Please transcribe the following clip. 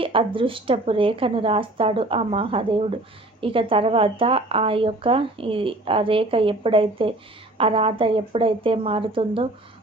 అదృష్టపు రేఖను రాస్తాడు ఆ మహాదేవుడు. ఇక తర్వాత ఆ యొక్క ఆ రేఖ ఎప్పుడైతే, ఆ రాత ఎప్పుడైతే మారుతుందో.